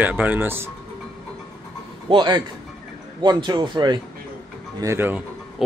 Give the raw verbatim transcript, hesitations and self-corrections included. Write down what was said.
Get a bonus. What egg? One, two, or three? Middle. Middle.